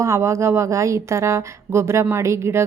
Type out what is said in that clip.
ಆವಾಗವಾಗ ಈ ಥರ ಗೊಬ್ಬರ ಮಾಡಿ ಗಿಡ.